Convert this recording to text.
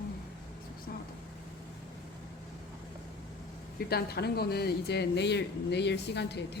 속상하다. 일단 다른 거는 이제 내일 시간 돼.